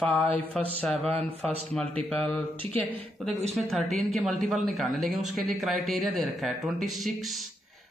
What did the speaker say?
5, first 7, first multiple, ठीक है। तो देखो इसमें 13 के मल्टीपल निकालने, लेकिन उसके लिए क्राइटेरिया दे रखा है 26।